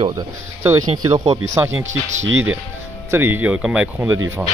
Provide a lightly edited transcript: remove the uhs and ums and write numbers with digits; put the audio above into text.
有的。这个星期的货比上星期齐一点，这里有一个卖空的地方。